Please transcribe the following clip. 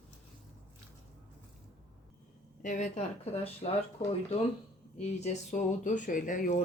Evet arkadaşlar, koydum. İyice soğudu. Şöyle yoğurt.